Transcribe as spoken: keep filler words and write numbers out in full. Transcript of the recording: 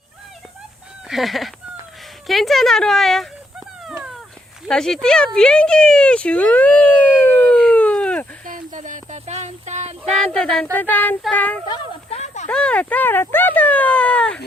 괜찮아, 로아야. 다시 뛰어, 비행기 슈. 딴따다따단딴. 딴따단따단딴. 따라 따라 따다.